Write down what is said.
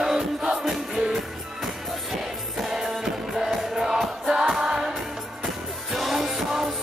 Undgått min blick. Häxen under radarn. De som.